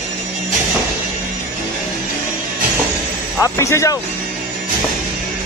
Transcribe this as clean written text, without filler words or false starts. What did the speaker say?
आप पीछे जाओ।